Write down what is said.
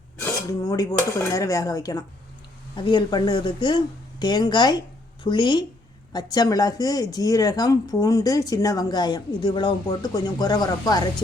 இப்படி மூடி போட்டு கொஞ்ச நேரம் வேக வைக்கணும். அவியல் பண்ணுறதுக்கு தேங்காய், புளி, பச்சை மிளகு, ஜீரகம், பூண்டு, சின்ன வெங்காயம் இது இவ்வளவும் போட்டு கொஞ்சம் குறை குறைப்பாக அரைச்சி.